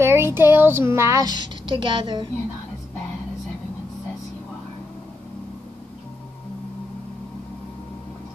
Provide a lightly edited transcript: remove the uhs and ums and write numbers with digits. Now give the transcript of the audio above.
Fairy tales mashed together. You're not as bad as everyone says you are.